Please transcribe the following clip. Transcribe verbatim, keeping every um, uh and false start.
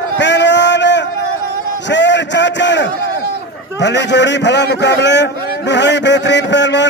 पहलवान शेर चाचड़ भली जोड़ी भला मुकाबले, दुहाई बेहतरीन पहलवान।